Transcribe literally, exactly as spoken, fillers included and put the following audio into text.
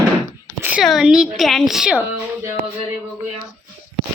श नित्यांश. उद्या वगैरे बघूया.